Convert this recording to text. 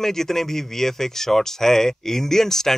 में जितने भी VFX shots है इंडियन।